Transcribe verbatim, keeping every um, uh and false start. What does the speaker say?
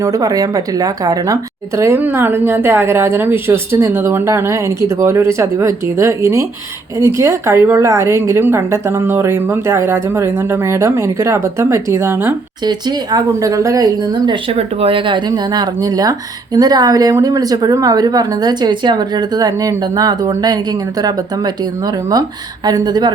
പറയാൻ പറ്റില്ല. കാരണം ഇത്രയും നാളും ഞാൻ ത്യാഗരാജനെ വിശ്വസിച്ച് നിന്നതുകൊണ്ടാണ് എനിക്ക് ഇതുപോലൊരു ചതിവ് പറ്റിയത്. ഇനി എനിക്ക് കഴിവുള്ള ആരെയെങ്കിലും കണ്ടെത്തണം എന്ന് പറയുമ്പം ത്യാഗരാജൻ പറയുന്നുണ്ട്, മേഡം എനിക്കൊരു അബദ്ധം പറ്റിയതാണ്. ചേച്ചി ആ ഗുണ്ടകളുടെ കയ്യിൽ നിന്നും രക്ഷപ്പെട്ടു പോയ കാര്യം ഞാൻ അറിഞ്ഞില്ല. ഇന്ന് രാവിലെയും കൂടി വിളിച്ചപ്പോഴും അവർ പറഞ്ഞത് ചേച്ചി അവരുടെ അടുത്ത് തന്നെ ഉണ്ടെന്നാ, അതുകൊണ്ടാണ് എനിക്ക് ഇങ്ങനത്തെ ഒരു അബദ്ധം പറ്റിയതെന്ന് പറയുമ്പം അരുന്ധതി.